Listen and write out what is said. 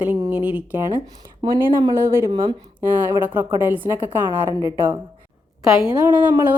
ഇങ്ങനെ ഇരിക്കുകയാണ്. മുന്നേ നമ്മൾ വരുമ്പം ഇവിടെ ക്രൊക്കഡൈൽസിനൊക്കെ കാണാറുണ്ട് കേട്ടോ. കഴിഞ്ഞ തവണ നമ്മൾ